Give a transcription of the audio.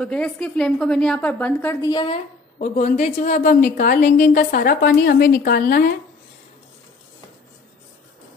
तो गैस की फ्लेम को मैंने यहाँ पर बंद कर दिया है और गोंदे जो है अब हम निकाल लेंगे। इनका सारा पानी हमें निकालना है।